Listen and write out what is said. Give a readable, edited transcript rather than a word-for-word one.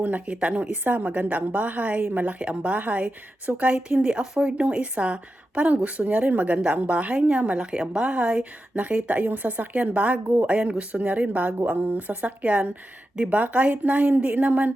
Nakita nung isa, maganda ang bahay, malaki ang bahay. So kahit hindi afford nung isa, parang gusto niya rin maganda ang bahay niya, malaki ang bahay. Nakita yung sasakyan bago, ayan, gusto niya rin bago ang sasakyan. 'Di ba? Kahit na hindi naman.